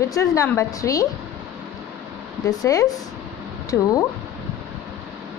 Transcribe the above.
Which is number 3? This is 2.